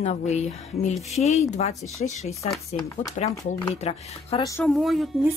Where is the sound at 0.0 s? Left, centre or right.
Left.